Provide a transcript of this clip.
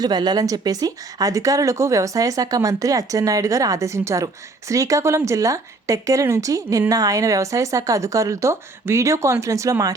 వెళ్లాలని చెప్పేసి అధికారులకు వ్యవసాయ శాఖ మంత్రి అచ్చెన్నాయుడు గారు ఆదేశించారు. శ్రీకాకుళం జిల్లా టెక్కలి నుంచి నిన్న ఆయన వ్యవసాయ శాఖ అధికారులతో వీడియో కాన్ఫరెన్స్లో.